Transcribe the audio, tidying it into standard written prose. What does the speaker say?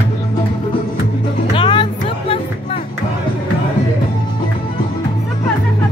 Lan zıpla zıpla. Zıpla zıpla.